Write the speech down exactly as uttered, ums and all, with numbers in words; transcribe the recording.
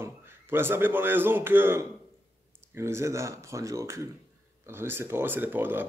Pour la simple et bonne raison que il nous aide à prendre du recul. Ces paroles, c'est les paroles de